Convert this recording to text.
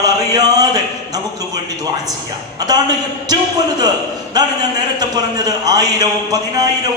അറിയാതെ നമുക്ക് വേണ്ടി ദുആ ചെയ്യാം. അതാണ് ഏറ്റവും വലുത്. അതാണ് ഞാൻ നേരത്തെ പറഞ്ഞത്, ആയിരവും പതിനായിരവും.